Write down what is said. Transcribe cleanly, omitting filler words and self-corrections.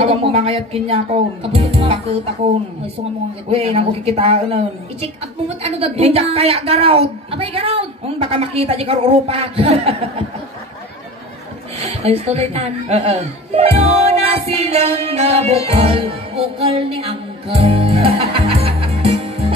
Awan mo mangayat kaniakon. Kabutong mo. Baketakon. Ay, sunga mo nga. Uy, nangko kikitaan nun. I-check up mo met ano daduma. Diak kaya garud. Apay garud? Baka makita di karurupak. Ay, tuloy tan. Oo. No nasileng nga bukal, bukal ni Uncle.